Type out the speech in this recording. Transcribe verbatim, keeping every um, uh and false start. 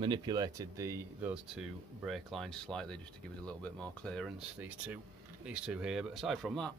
Manipulated the those two brake lines slightly just to give us a little bit more clearance, these two, these two here, but aside from that,